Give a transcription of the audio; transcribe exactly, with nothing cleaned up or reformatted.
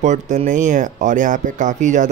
तो नहीं है। और यहाँ पे काफ़ी ज़्यादा।